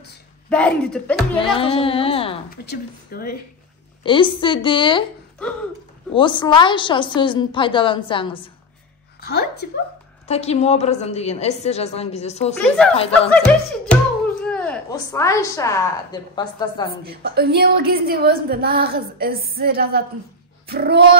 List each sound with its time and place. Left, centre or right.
0.5 s speech: centre
1.4 s a woman's voice: centre
2.5 s a woman's voice: left
4.0 s a woman's voice: centre
6.1 s a woman's voice: centre
9.2 s a woman's voice: left
10.2 s a woman's voice: left
12.6 s speech: centre
17.0 s a woman's voice: right